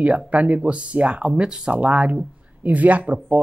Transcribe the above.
Para negociar aumento de salário, enviar propostas.